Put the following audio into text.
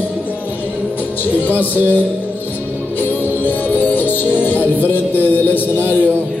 Que pase al frente del escenario.